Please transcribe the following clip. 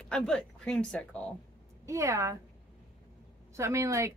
But creamsicle. Yeah. So, I mean, like,